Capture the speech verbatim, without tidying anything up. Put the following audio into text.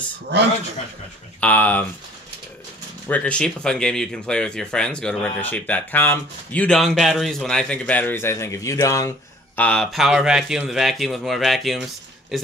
Crunch, crunch, crunch, crunch. Um, Rick or Sheep, a fun game you can play with your friends. Go to rick or sheep dot com. Yudong batteries. When I think of batteries, I think of Yudong. Uh, power vacuum, the vacuum with more vacuums. Is